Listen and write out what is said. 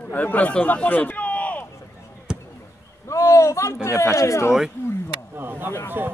Ale prosto w środku. Nie, Placik, stój.